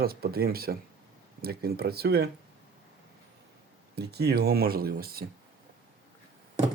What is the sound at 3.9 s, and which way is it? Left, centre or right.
Speech, right.